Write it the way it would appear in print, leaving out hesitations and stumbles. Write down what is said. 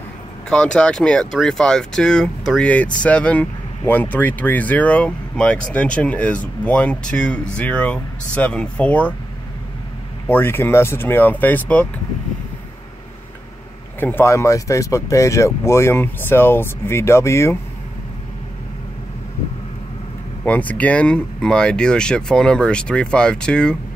Contact me at 352-387-1330. My extension is 12074, or you can message me on Facebook. You can find my Facebook page at William Sells VW. Once again, my dealership phone number is 352.